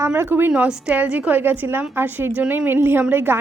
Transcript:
আমরা খুবই নস্টালজিক হয়ে গেছিলাম, আর সেই জন্যই মেনলি আমরা এই গান।